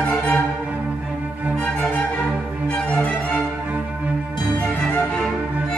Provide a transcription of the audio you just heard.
(no speech)